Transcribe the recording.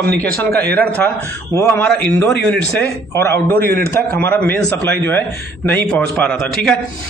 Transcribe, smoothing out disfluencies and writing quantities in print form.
Communication का error था वो हमारा इंडोर यूनिट से और आउटडोर यूनिट तक हमारा मेन सप्लाई जो है नहीं पहुंच पा रहा था, ठीक है।